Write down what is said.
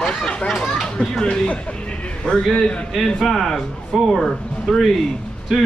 Are you ready? We're good in 5, 4, 3, 2.